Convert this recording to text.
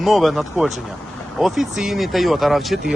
Нове надходження. Офіційний Toyota RAV4.